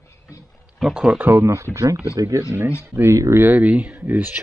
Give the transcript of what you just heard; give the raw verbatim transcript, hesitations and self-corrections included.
Not quite cold enough to drink, but they're getting there. The Ryobi is